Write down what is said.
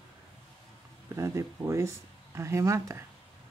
Pra depois arrematar.